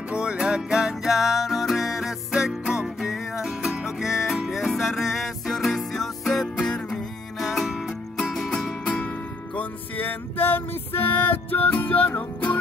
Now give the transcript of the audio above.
Culiacán ya no regresé con vida. Lo que empieza recio, recio se termina. Consciente en mis hechos, yo no.